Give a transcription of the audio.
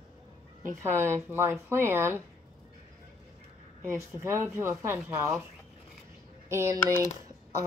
Because my plan is to go to a friend's house and make